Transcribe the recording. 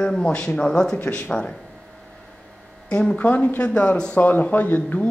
ماشین‌آلات کشوره. امکانی که در سال‌های دور.